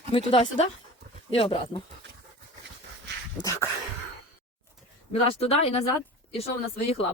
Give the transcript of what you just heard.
Ми туди-сюди і обратно. Отак. Мілаш туди і назад ішов на своїх лапах.